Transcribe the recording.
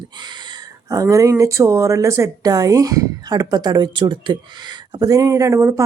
അങ്ങനെ പിന്നെ ചോറെല്ലാം സെറ്റായി അടുപ്പത്തട വെച്ച് കൊടുത്ത്. അപ്പോഴത്തേനും ഇനി 2-3.